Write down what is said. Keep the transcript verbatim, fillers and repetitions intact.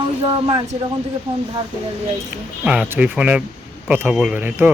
ওই যে মানুষের ওখান থেকে ফোন ধার করে নিয়ে আইছি। আচ্ছা, ওই ফোনে কথা বলবেন, এই তো?